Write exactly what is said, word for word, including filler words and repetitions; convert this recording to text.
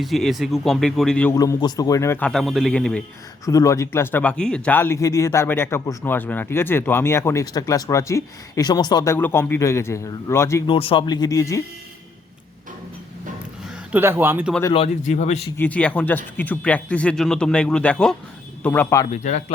SAQ complete করে দিয়েছি, ওগুলো মুখস্থ করে নেবে, খাতার মধ্যে লিখে নেবে। শুধু লজিক ক্লাসটা বাকি, যা লিখে দিয়েছে তার বাইরে একটা প্রশ্ন আসবে না, ঠিক আছে? তো আমি এখন এক্সট্রা ক্লাস করাচ্ছি, এই সমস্ত অধ্যায়গুলো কমপ্লিট হয়ে গেছে, লজিক নোট সব লিখে দিয়েছি। তো দেখো, আমি তোমাদের লজিক যেভাবে শিখিয়েছি, এখন জাস্ট কিছু প্র্যাকটিসের জন্য তোমরা এগুলো দেখো, তোমরা পারবে। যারা।